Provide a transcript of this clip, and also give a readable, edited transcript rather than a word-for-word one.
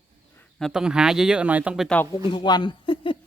นะต้องหาเยอะๆหน่อยต้องไปต่อกุ้งทุกวัน